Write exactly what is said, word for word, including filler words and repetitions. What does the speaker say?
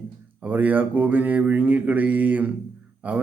അവർ യാക്കോബിനെ വിഴുങ്ങിക്കളയുകയും അവൻ.